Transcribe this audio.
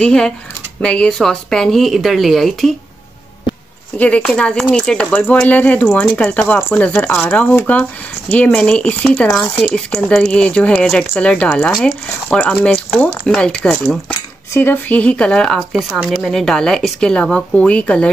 है। मैं ये सॉस पैन ही इधर ले आई थी। ये देखिए नाज़रीन, नीचे डबल बॉयलर है, धुआं निकलता हुआ आपको नज़र आ रहा होगा। ये मैंने इसी तरह से इसके अंदर ये जो है रेड कलर डाला है और अब मैं इसको मेल्ट कर रही हूँ। सिर्फ यही कलर आपके सामने मैंने डाला है, इसके अलावा कोई कलर।